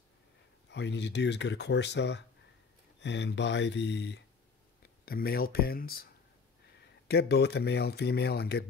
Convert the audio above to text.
All you need to do is go to Corsa and buy the male pins. Get both the male and female and get